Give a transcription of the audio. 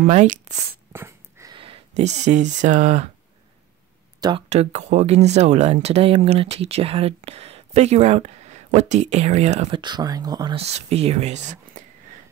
Mates. This is Dr. Gorgonzola, and today I'm going to teach you how to figure out what the area of a triangle on a sphere is.